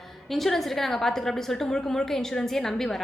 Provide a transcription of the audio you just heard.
Insurance இருக்குது, நாங்கள் பார்த்துக்கிறோம் அப்படின்னு சொல்லிட்டு முழுக்க முழுக்க இன்சூரன்ஸையே நம்பி வராங்க.